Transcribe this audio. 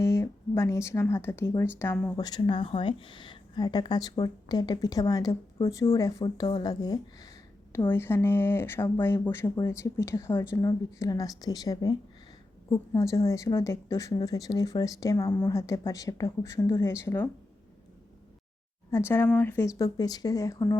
বানিয়েছিলাম হাতাহাতি করে, যাতে আম্মুর কষ্ট না হয়। আর একটা কাজ করতে, একটা পিঠা বানাতে প্রচুর এফোর্ট দেওয়া লাগে। তো এখানে সবাই বসে পড়েছি পিঠা খাওয়ার জন্য বিকেলে নাস্তা হিসাবে। খুব মজা হয়েছিল, দেখতেও সুন্দর হয়েছিল। এই ফার্স্ট টাইম আম্মুর হাতে পাটিসাপটা খুব সুন্দর হয়েছিল। আর যারা আমার ফেসবুক পেজকে এখনও